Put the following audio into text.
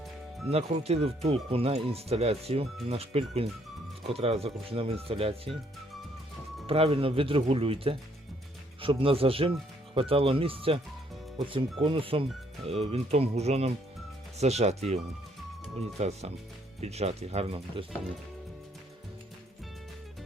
Накрутили втулку на інсталяцію, на шпильку, котра закручена в інсталяції. Правильно відрегулюйте, щоб на зажим хватало місця оцим конусом, винтом, гужоном зажати його. Унітаз сам піджатий гарно до стіни.